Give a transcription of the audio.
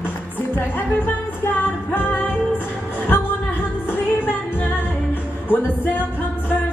Seems like everybody's got a price. I wonder how they sleep at night. When the sale comes first.